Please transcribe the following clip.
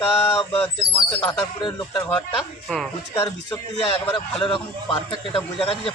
হচ্ছে মনে হচ্ছে তাতারপুরের লোকটার ঘরটা। ফুচকার বিষক্রিয়া একবারে ভালো রকম পারফেক্ট, এটা বোঝা গেছে যে।